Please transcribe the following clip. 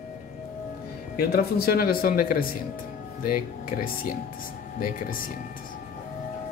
Y otras funciones que son decrecientes, decrecientes, decrecientes.